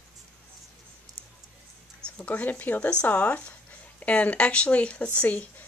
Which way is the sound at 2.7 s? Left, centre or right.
Left.